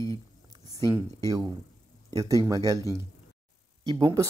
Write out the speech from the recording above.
E sim, eu tenho uma galinha. E bom, pessoal.